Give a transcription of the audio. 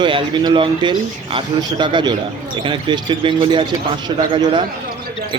Albino long tail 1800 টাকা জোড়া। এখানে ক্রেস্টেড বেঙ্গলি আছে 500 টাকা জোড়া।